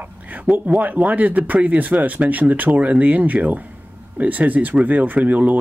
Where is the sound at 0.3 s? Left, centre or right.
Right.